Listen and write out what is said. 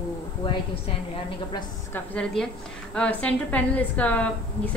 हुआ है कि हुसैन रियान ने कपड़ा काफ़ी सारा दिया। सेंटर पैनल इसका ये।